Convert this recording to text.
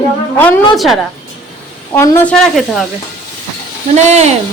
অন্ন ছাড়া খেতে হবে, মানে।